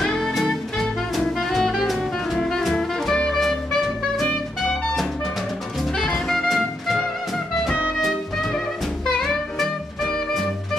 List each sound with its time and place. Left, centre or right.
0.0 s music: centre
1.1 s jazz: centre
5.9 s music: centre
9.6 s music: centre